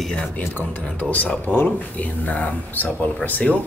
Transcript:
The Intercontinental Sao Paulo in Sao Paulo, Brazil.